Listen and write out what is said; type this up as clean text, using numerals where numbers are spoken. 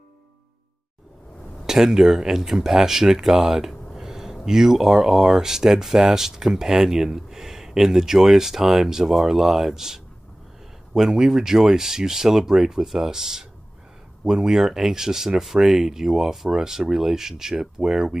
Tender and compassionate God, you are our steadfast companion in the joyous times of our lives. When we rejoice, you celebrate with us. When we are anxious and afraid, you offer us a relationship where we